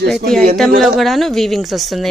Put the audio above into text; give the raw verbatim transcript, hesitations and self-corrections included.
ప్రతి ఐటమ్ లో కూడాను వీవింగ్స్ వస్తుంది.